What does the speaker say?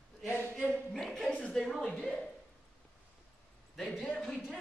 And in many cases, they really did. They did. We did.